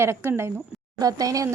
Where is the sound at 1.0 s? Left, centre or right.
Right.